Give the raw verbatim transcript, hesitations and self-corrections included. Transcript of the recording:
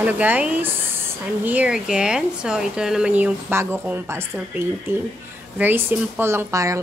Hello guys! I'm here again. So, ito na naman yung bago kong pastel painting. Very simple lang, parang.